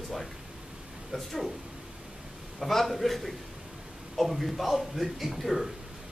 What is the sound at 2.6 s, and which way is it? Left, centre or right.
A man's voice, centre.